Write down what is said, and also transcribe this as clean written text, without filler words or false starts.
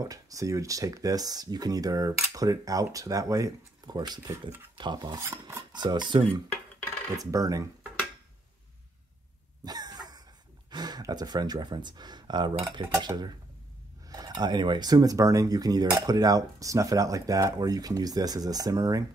So you would take this, you can either put it out that way. Of course, you take the top off. So assume it's burning. That's a Friends reference. Rock, paper, scissors. Anyway, assume it's burning. You can either put it out, snuff it out like that, or you can use this as a simmering.